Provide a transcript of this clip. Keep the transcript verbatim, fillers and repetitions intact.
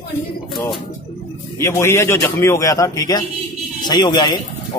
तो ये वही है जो जख्मी हो गया था, ठीक है, सही हो गया ये।